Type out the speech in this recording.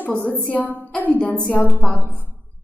Pozycja: ewidencja odpadów.